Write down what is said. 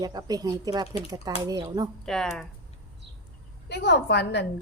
อยากเอาไปให้แต่ว่าเพิ่นก็ตายแล้วเนาะ จ้า ในความฝันนั่น